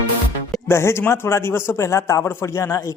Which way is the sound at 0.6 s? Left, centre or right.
Left.